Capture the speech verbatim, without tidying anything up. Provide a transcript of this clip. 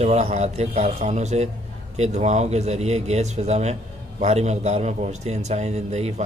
बड़ा हाथ है। कारखानों से के धुआँ के ज़रिए गैस फ़िज़ा में भारी मकदार में पहुँचती है। इंसानी ज़िंदगी।